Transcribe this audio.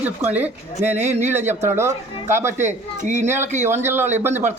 చెప్పుకోండి, నేను నీళ్ళు అని చెప్తున్నాడు. కాబట్టి ఈ నీళ్ళకి ఈ వంజల్లో ఇబ్బంది పడుతున్నారు.